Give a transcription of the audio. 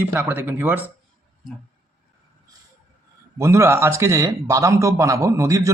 না করে দেখবেন ভিউয়ার্স। বন্ধুরা, আজকে যে বাদাম টোপ বানাবো নদীর জন্য।